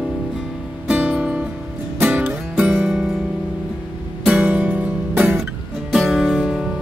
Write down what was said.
(no speech)